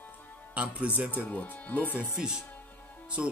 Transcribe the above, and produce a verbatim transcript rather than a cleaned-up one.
And presented what? Loaf and fish. So